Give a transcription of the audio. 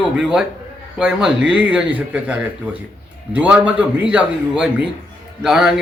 ઊભી હોય તો એમાં લીલી ઈયળની શક્યતા રહેતી હોય છે. જુવારમાં જો મીજ આવી ગયું હોય, મીજ દાણાની.